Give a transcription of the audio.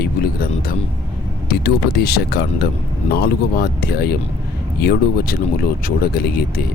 Bible గ్రంథం ద్వితీయోపదేశ కాండం 4వ అధ్యాయం 7వ వచనములో చూడగలిగితే.